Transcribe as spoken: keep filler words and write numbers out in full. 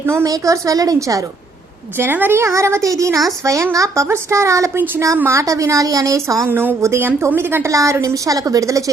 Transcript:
ను మేకర్స్ వెల్లడించారు. జనవరి ఆరవ తేదీన స్వయంగా పవర్ స్టార్ ఆలపించిన మాట వినాలి అనే సాంగ్ ను ఉదయం తొమ్మిది గంటల ఆరు నిమిషాలకు విడుదల.